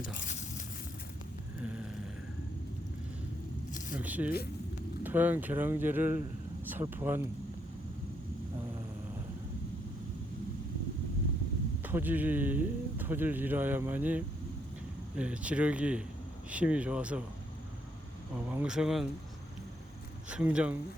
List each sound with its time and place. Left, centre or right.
0.0 s a sound: left
1.6 s a sound: centre
3.9 s speech: centre
11.8 s speech: centre
18.4 s speech: centre
20.3 s speech: centre